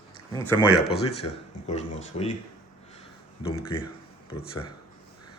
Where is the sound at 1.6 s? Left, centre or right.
Centre.